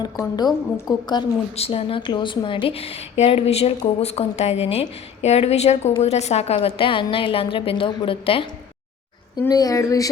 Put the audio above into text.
ಮಾಡಿಕೊಂಡು cooker ಮುಚ್ಚಳನ close ಮಾಡಿ 2 whistle ಕೂಗಿಸ್ಕೊತಾ ಇದ್ದೀನಿ. 2 ವಿಷಲ್ ಕೂಗಿದ್ರೆ ಸಾಕಾಗುತ್ತೆ, ಅನ್ನ ಇಲ್ಲಾಂದರೆ ಬೆಂದೋಗ್ಬಿಡುತ್ತೆ. ಇನ್ನು 2 ವಿಷಲ್.